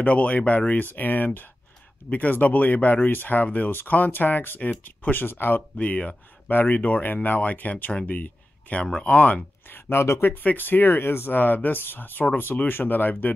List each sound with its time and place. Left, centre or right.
0.0 s speech: left
5.8 s speech: left
8.1 s a sound: left
9.0 s speech: left
9.8 s speech: left
10.2 s speech: left